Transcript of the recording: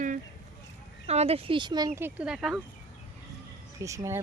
আমাদের ফিশম্যানকে একটু দেখাও। ফিশম্যানের।